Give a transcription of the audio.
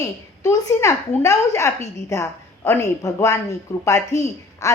તુલસીના કુંડાઓ જ આપી દીધા અને ભગવાનની કૃપાથી આ